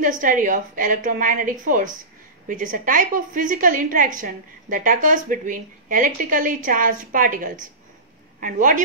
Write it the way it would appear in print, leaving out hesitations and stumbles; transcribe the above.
The study of electromagnetic force, which is a type of physical interaction that occurs between electrically charged particles. And what do